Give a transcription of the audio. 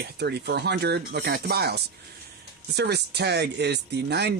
3400, looking at the miles. The service tag is the